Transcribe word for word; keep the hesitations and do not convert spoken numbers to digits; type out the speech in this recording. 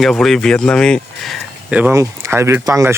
সিঙ্গাপুরি, ভিয়েতনামি এবং হাইব্রিড পাঙ্গাস।